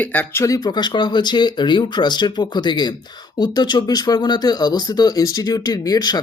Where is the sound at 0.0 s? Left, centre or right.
Left.